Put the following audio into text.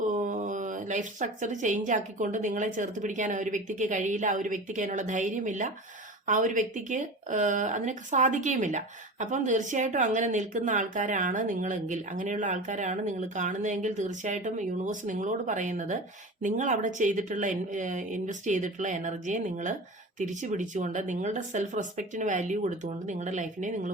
life structure change ആക്കിക്കൊണ്ട് നിങ്ങളെ ചേർത്ത് പിടിക്കാൻ ആ ഒരു വ്യക്തിക്ക് കഴിയില്ല. ആ ഒരു വ്യക്തിക്ക് അതിനുള്ള ധൈര്യമില്ല. ആ ഒരു വ്യക്തിക്ക് അതിനൊക്കെ സാധിക്കുകയുമില്ല. അപ്പം തീർച്ചയായിട്ടും അങ്ങനെ നിൽക്കുന്ന ആൾക്കാരാണ് നിങ്ങളെങ്കിൽ, അങ്ങനെയുള്ള ആൾക്കാരാണ് നിങ്ങൾ കാണുന്നതെങ്കിൽ തീർച്ചയായിട്ടും യൂണിവേഴ്സ് നിങ്ങളോട് പറയുന്നത്, നിങ്ങൾ അവിടെ ചെയ്തിട്ടുള്ള ഇൻവെസ്റ്റ് ചെയ്തിട്ടുള്ള എനർജിയെ നിങ്ങൾ തിരിച്ചു പിടിച്ചുകൊണ്ട് നിങ്ങളുടെ സെൽഫ് റെസ്പെക്റ്റിന് വാല്യൂ കൊടുത്തുകൊണ്ട് നിങ്ങളുടെ ലൈഫിനെ നിങ്ങൾ